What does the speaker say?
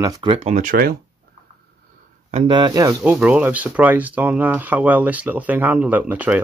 Enough grip on the trail. And yeah, overall I was surprised on how well this little thing handled out on the trail.